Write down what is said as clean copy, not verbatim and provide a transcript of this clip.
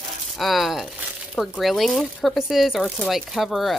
for grilling purposes or to like cover